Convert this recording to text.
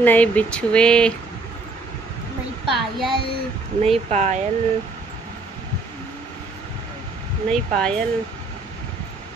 नए बिछुए, नई पायल, नई पायल, नई पायल।